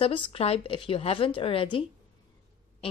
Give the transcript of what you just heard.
Subscribe if you haven't already.